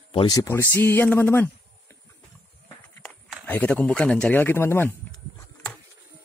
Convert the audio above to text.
Polisi-polisian teman-teman. Ayo kita kumpulkan dan cari lagi teman-teman.